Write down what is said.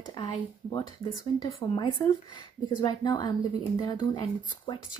I bought this winter for myself, because right now I'm living in Dehradun and it's quite